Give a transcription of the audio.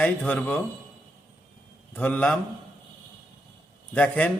ধরলাম। দেখেন।